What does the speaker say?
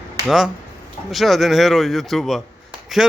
Да? Ну, ще один герой Ютуба.